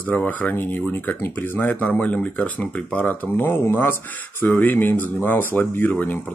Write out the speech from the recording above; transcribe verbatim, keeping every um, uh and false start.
Здравоохранения его никак не признает нормальным лекарственным препаратом, но у нас в свое время им занималась лоббированием.